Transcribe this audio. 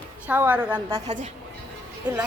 샤워하러 간다. 가자. 일로.